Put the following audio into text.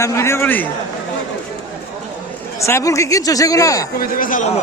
আমি ভিডিও করি। সাইফুল কি কিনছো সেগুলো?